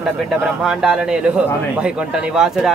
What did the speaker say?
పిండ బ్రహ్మాండాల నేలు వైకుంఠ నివాసుడా.